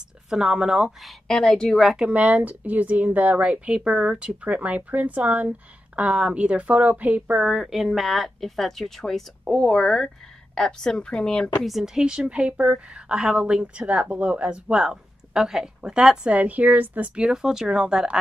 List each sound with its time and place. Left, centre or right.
0.3 s speech: centre
1.2 s a woman's voice: centre
2.1 s speech: right
3.6 s speech: right
4.5 s speech: right
5.9 s speech: right
6.7 s speech: right
7.3 s a woman's voice: centre; by 11.5 s left
11.8 s speech: centre
12.1 s speech: right
14.8 s speech: centre
16.3 s speech: right
17.1 s speech: centre